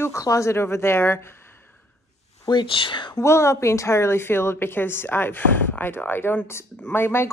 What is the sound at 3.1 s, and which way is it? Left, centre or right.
A woman's voice, left.